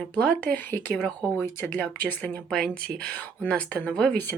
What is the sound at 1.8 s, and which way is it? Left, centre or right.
Speech, left.